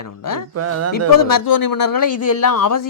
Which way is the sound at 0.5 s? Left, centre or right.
Right.